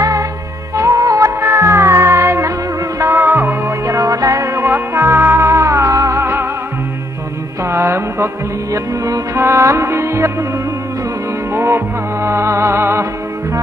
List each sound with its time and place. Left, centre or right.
0.7 s music: right
4.6 s music: right
7.6 s music: right
11.5 s music: right